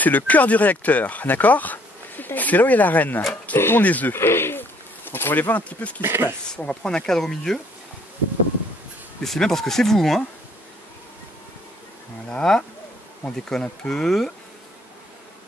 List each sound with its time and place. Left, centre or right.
0.0 s speech: left
3.5 s speech: left
3.8 s speech: left
4.1 s speech: left
5.9 s speech: right
6.5 s speech: centre
9.2 s speech: centre
12.3 s speech: centre